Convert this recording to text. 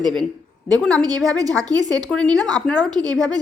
দেবেন। দেখুন, আমি যেভাবে ঝাঁকিয়ে সেট করে নিলাম, আপনারাও ঠিক এইভাবে।